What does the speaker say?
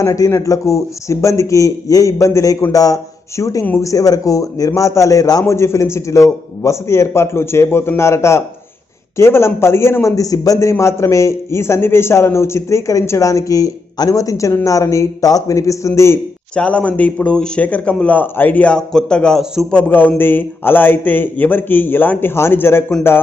నటీనటులకు, సిబ్బందికి ఏ ఇబ్బంది లేకుండా షూటింగ్ ముగిసే వరకు నిర్మాతలే రామోజీ ఫిలిం సిటీలో వసతి ఏర్పాట్లు చేయబోతున్నారట. కేవలం 15 మంది సిబ్బందిని మాత్రమే ఈ సన్నివేశాలను చిత్రీకరించడానికి అనుమతించనున్నారని టాక్ వినిపిస్తుంది. చాలామంది ఇప్పుడు శేఖర్ కమ్ముల ఐడియా కొత్తగా సూపర్గా ఉంది, అలా అయితే ఎవరికి ఎలాంటి హాని జరగకుండా.